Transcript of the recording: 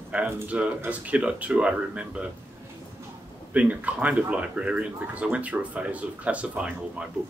And as a kid, too, I remember being a kind of librarian because I went through a phase of classifying all my books.